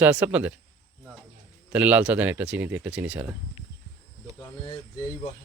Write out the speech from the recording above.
চা আছে আপনাদের? তাহলে লাল চা দেন একটা চিনি দিয়ে, একটা চিনি ছাড়া। দোকানে যেই বসা।